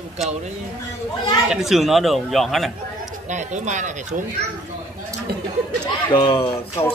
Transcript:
Cầu đấy. Chắc cái xương nó đồ giòn hết nè. Này tối mai này phải xuống. Chờ sau.